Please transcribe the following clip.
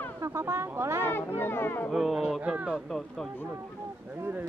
看花花过来。哦，到游乐区。